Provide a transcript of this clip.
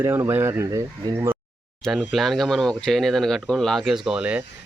ఏమైనా భయం అవుతుంది. దీనికి మనం దానికి ప్లాన్గా మనం ఒక చైన్ ఏదైనా కట్టుకొని లాక్ వేసుకోవాలి.